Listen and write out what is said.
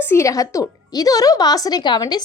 சீரகத்தூள், இது ஒரு வாசனைக்காக வேண்டி.